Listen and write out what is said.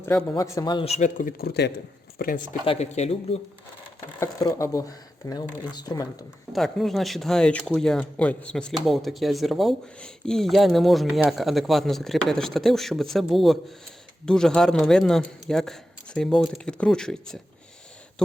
Треба максимально швидко відкрутити. В принципі, так як я люблю, електро- або пневмоінструментом. Так, ну, значить, гаєчку я. Ой, в смислі болтик я зірвав. І я не можу ніяк адекватно закріпити штатив, щоб це було дуже гарно видно, як цей болтик відкручується.